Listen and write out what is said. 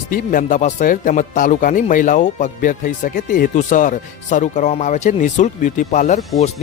મહેમદાવાદ શહેર તેમજ તાલુકાની મહિલાઓ પગભેર થઈ શકે તે હેતુસર શરૂ કરવામાં આવે છે નિઃશુલ્ક બ્યુટી પાર્લર કોર્સની.